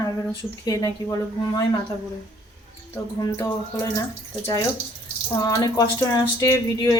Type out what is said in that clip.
নার্ভের ওষুধ খেয়ে নাকি বলে ঘুম হয়, মাথা ঘুরে, তো ঘুম তো হলোই না। তো যাই হোক, অনেক কষ্ট মষ্টে ভিডিও।